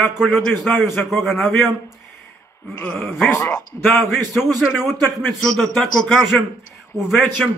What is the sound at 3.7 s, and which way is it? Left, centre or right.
Speech, left.